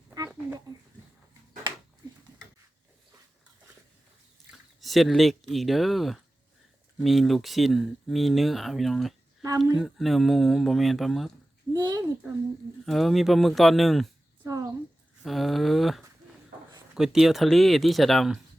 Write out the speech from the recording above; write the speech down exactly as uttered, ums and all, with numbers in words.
อัดแดง เส้นเล็กอีกเด้อ มีลูกชิ้น มีเนื้อพี่น้องเอ้ย ปลาหมึก เนื้อหมูบ่แม่นปลาหมึก นี่นี่ปลาหมึก เออ มีปลาหมึกตอนหนึ่ง สอง เออก๋วยเตี๋ยวทะเลที่สะดำ